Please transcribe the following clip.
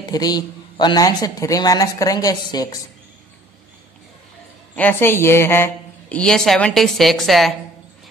3 और 9 से 3 माइनस करेंगे 6। ऐसे ये है, ये 76 है।